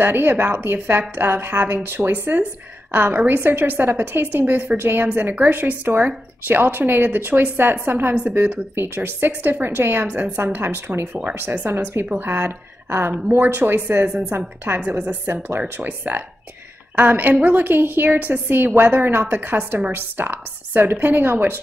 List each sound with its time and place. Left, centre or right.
0.0 s a woman's voice: right
12.1 s a woman's voice: right
14.9 s a woman's voice: right